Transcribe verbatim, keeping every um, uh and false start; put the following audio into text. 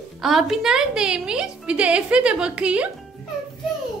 Abi nerede Emir? Bir de Efe de bakayım. Efe.